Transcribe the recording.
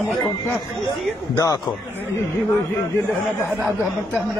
D'accord. يجي لهنا واحد عنده مرتاح من.